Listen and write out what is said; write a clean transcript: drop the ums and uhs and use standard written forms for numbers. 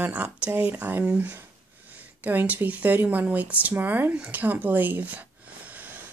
An update, I'm going to be 31 weeks tomorrow. Can't believe.